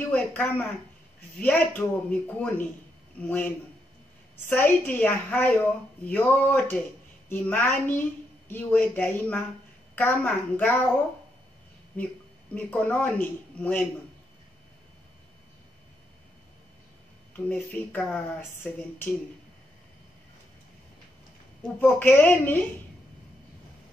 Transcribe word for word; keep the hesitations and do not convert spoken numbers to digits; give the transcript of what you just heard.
Iwe kama viatu miguuni mwenu. Zaidi ya hayo yote, imani iwe daima kama ngao mikononi mwenu. Tumefika seventeen. Upokeeni.